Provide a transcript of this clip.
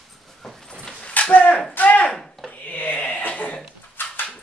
Bam! Bam! Yeah!